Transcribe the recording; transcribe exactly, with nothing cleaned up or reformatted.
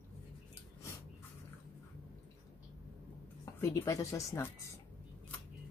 Pwede pa ito sa snacks.